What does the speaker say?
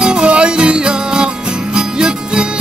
عينيا.